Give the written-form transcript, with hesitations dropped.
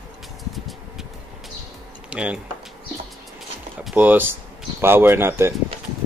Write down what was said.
Yan. Tapos, power natin.